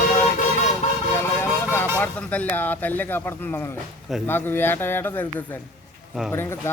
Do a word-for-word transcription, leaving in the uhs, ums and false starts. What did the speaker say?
ఎల్ల కాపాడుతుంది తల్లి, ఆ తల్లి కాపాడుతుంది మమ్మల్ని. మాకు వేట వేట జరుగుతుంది తల్లి. ఇప్పుడు ఇంకా.